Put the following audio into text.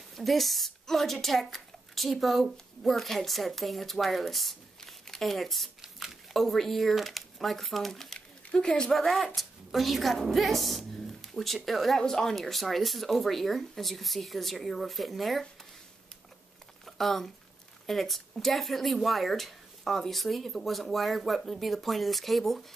This Logitech cheapo work headset thing that's wireless, and it's over-ear microphone. Who cares about that? When you've got this, which that was on ear, sorry, this is over ear, as you can see, because your ear would fit in there. And it's definitely wired, obviously. If it wasn't wired, what would be the point of this cable?